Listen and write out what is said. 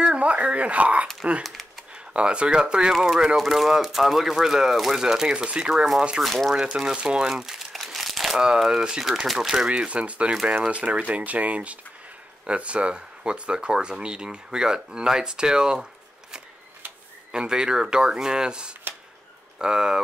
In my area, and ha! Alright, so we got three of them. We're going to open them up. I'm looking for the, what is it? I think it's the Secret Rare Monster Reborn that's in this one. The Secret Torrential Tribute, since the new ban list and everything changed. That's, what's the cards I'm needing. We got Knight's Tale, Invader of Darkness,